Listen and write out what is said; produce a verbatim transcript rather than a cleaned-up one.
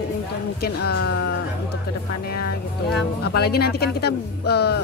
Untuk mungkin uh, untuk kedepannya gitu. Ya, mungkin apalagi nanti kan kita uh,